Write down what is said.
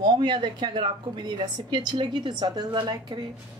दुआओं में याद रखें। अगर आपको मेरी रेसिपी अच्छी लगी तो ज़्यादा से ज़्यादा लाइक करें।